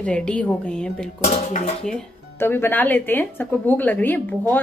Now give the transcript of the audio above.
Ready हो गए हैं बिल्कुल, ये देखिए। तो अभी बना लेते हैं, सबको भूख लग रही है बहुत।